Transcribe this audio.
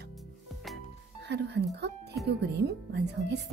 하루 한 컷 태교 그림 완성했습니다.